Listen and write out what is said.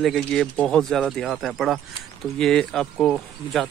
लेकिन ये बहुत ज़्यादा देहात है बड़ा, तो ये आपको।